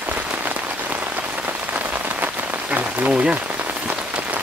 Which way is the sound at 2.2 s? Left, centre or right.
Right.